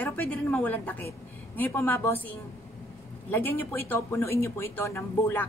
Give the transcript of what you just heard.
Pero pwede rin naman walang takip. Ngayon po mga bossing, lagyan nyo po ito, punuin nyo po ito ng bulak.